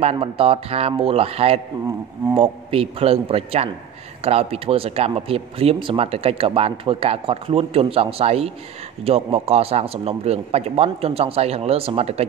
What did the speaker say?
បានបន្តថាមូលហេតុមកពីភ្លើងប្រច័ណ្ឌក្រោយពីធ្វើសកម្មភាពភ្លាមសមត្ថកិច្ចក៏បានធ្វើការឃាត់ខ្លួនជនសង្ស័យយកមកកសាងសំណុំរឿងបច្ចុប្បន្នជនសង្ស័យខាងលើសមត្ថកិច្ច។